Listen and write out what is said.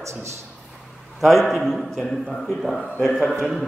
তাই তিনি যেন তাকে দেখার জন্য।